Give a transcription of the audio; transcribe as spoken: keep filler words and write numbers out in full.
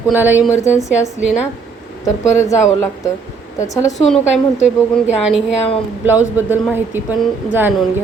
कुणाला इमर्जन्सी असली ना तर परत जावं लागतं. तर चला, सोनू काय म्हणतोय बघून घ्या आणि ह्या ब्लाऊजबद्दल माहिती पण जाणून घ्या.